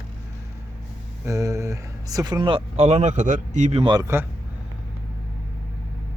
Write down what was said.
Sıfırını alana kadar iyi bir marka.